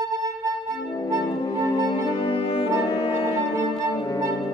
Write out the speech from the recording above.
(no speech)